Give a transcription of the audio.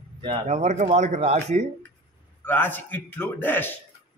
ఎవరికి వాళ్ళకి రాసి రాసి ఇట్లు డాష్.